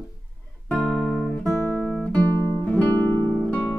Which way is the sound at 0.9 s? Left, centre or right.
Centre.